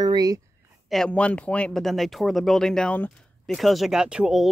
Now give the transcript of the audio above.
At one point, but then they tore the building down because it got too old.